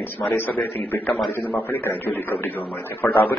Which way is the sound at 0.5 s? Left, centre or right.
Left.